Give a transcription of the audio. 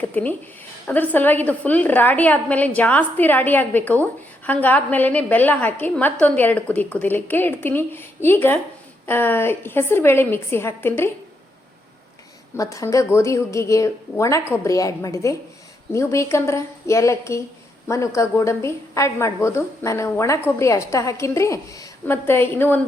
ಕತ್ತೀನಿ. ಅದ್ರ ಸಲುವಾಗಿ ಇದು ಫುಲ್ ರಾಡಿ ಆದಮೇಲೆ, ಜಾಸ್ತಿ ರಾಡಿ ಆಗಬೇಕು. ಹಂಗಾದ್ಮೇಲೆ ಬೆಲ್ಲ ಹಾಕಿ ಮತ್ತೊಂದು ಎರಡು ಕುದಿ ಕುದಿಲಿಕ್ಕೆ ಇಡ್ತೀನಿ. ಈಗ ಹೆಸರುಬೇಳೆ ಮಿಕ್ಸಿ ಹಾಕ್ತೀನಿ ರೀ. ಮತ್ತು ಹಂಗೆ ಗೋಧಿ ಹುಗ್ಗಿಗೆ ಒಣ ಕೊಬ್ಬರಿ ಆ್ಯಡ್ ಮಾಡಿದೆ. ನೀವು ಬೇಕಂದ್ರೆ ಏಲಕ್ಕಿ, ಮನುಕ, ಗೋಡಂಬಿ ಆ್ಯಡ್ ಮಾಡ್ಬೋದು. ನಾನು ಒಣ ಕೊಬ್ಬರಿ ಅಷ್ಟೇ ಹಾಕೀನಿ ರೀ. ಮತ್ತು ಇನ್ನೂ ಒಂದು.